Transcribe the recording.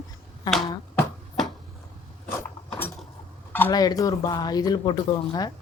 நல்லா எடுத்து ஒரு இதில் போட்டுக்கோங்க.